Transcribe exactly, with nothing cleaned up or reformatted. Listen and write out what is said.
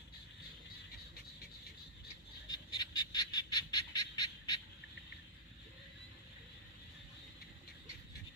(no speech)